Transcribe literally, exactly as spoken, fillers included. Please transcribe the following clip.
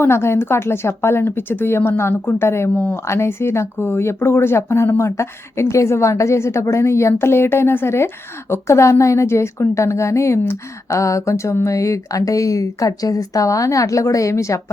నాకు ఎందుకో అట్లా చెప్పాలనిపించదు, ఏమన్నా అనుకుంటారేమో అనేసి నాకు ఎప్పుడు కూడా చెప్పను అనమాట. ఇన్ కేసు వంట చేసేటప్పుడైనా ఎంత లేట్ అయినా సరే ఒక్కదాన్నైనా చేసుకుంటాను కానీ కొంచెం అంటే కట్ చేసిస్తావా అని అట్లా కూడా ఏమీ చెప్పను.